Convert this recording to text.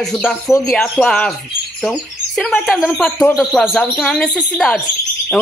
Ajudar a foguear a tua ave. Então, você não vai estar dando para todas as tuas aves, que não há necessidade.